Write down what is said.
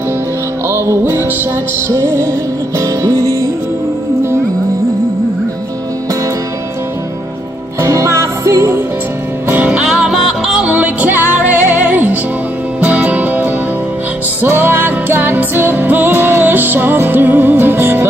Of which I'd share with you. My feet are my only carriage, so I got to push on through.